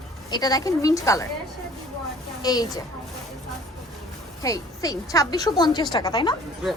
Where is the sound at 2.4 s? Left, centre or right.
Centre.